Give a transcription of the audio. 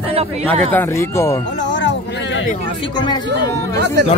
Más que están ricos. Hola, ahora vos comer yo, dijo. Así comer, así como.